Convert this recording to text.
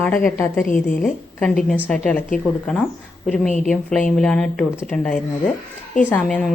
പാട കെട്ടാത്ത രീതിയിൽ കണ്ടിന്യൂസ് ആയിട്ട് ഇളക്കി കൊടുക്കണം. ഒരു മീഡിയം ഫ്ലെയിമിലാണ് ഇട്ട് കൊടുത്തിട്ടുണ്ടായിരുന്നത്. ഈ സമയം നമ്മൾ